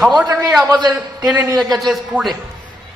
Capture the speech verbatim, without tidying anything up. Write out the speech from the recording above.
সময়টাকেই আমাদের টেনে নিয়ে গেছে স্কুলে।